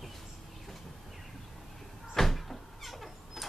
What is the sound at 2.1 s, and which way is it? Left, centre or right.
Sliding door, centre.